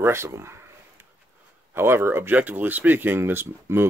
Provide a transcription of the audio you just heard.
Rest of them. However, objectively speaking, this movie